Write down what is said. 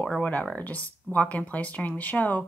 Or whatever, just walk in place during the show.